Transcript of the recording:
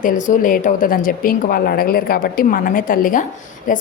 తెలుసు లేట్ అవుతుంది అని చెప్పి, ఇంక వాళ్ళు అడగలేరు కాబట్టి మనమే తల్లిగా.